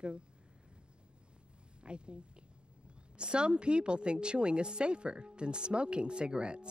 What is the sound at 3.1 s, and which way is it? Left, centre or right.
A woman's voice, right.